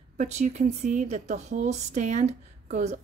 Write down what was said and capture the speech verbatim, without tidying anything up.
But you can see that the whole stand goes